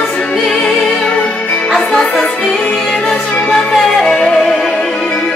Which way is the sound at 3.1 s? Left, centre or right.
Left.